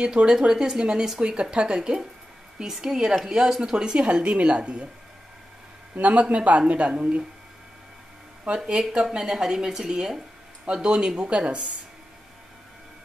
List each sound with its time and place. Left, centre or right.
0.0 s speech: right
2.6 s speech: centre
4.1 s speech: right
5.9 s speech: right
8.6 s speech: right